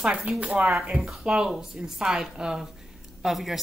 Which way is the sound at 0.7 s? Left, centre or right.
Centre.